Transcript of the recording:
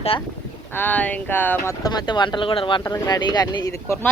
ఇంకా మొత్తం అయితే వంటలు కూడా వంటలకు రెడీగా అన్ని. ఇది కుర్మా.